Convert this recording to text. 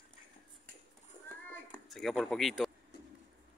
Se quedó por poquito.